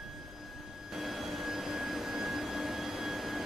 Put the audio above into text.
(no speech)